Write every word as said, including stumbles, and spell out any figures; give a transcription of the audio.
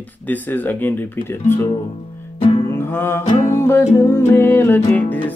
This is again repeated. So haan hum badalne lage. This is.